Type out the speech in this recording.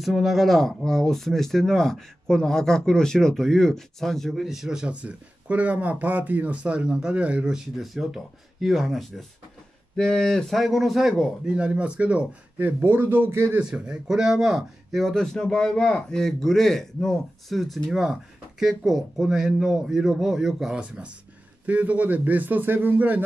つもながらお勧めしているのは、この赤黒白という3色に白シャツ。これがパーティーのスタイルなんかではよろしいですよという話です。で、最後の最後になりますけど、ボルドー系ですよね。これは私の場合は、グレーのスーツには結構この辺の色もよく合わせます。というところでベスト7ぐらいに